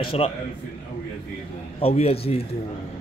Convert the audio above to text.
10 ألف أو يزيدون. أو يزيدون.